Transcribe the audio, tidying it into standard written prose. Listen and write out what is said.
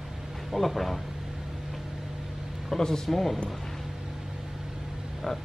Kolla på det här. Kolla så små de är.